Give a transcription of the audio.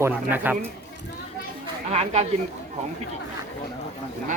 คนนะครับ อาหารการกินของพี่กิ